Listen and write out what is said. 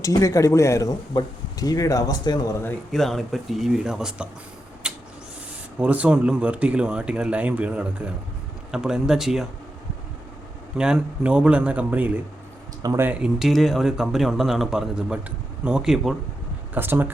TV ഒക്കെ അടിപൊളിയായിരുന്നു. But ടിവിയുടെ അവസ്ഥയെന്ന് പറഞ്ഞാൽ ഇതാണിപ്പോൾ ടിവിയുടെ അവസ്ഥ. ഹൊറിസോണ്ടലും വെർട്ടിക്കലുമായിട്ട് ഇങ്ങനെ ലൈൻ വീണ് കിടക്കുകയാണ്. അപ്പോൾ എന്താ ചെയ്യുക? ഞാൻ നോബിൾ എന്ന കമ്പനിയിൽ, നമ്മുടെ ഇന്ത്യയിൽ ഒരു കമ്പനി ഉണ്ടെന്നാണ് പറഞ്ഞത്. ബട്ട് നോക്കിയപ്പോൾ കസ്റ്റമർ